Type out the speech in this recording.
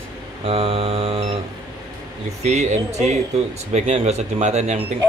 UV, MG itu sebaiknya nggak usah dimatain, yang penting.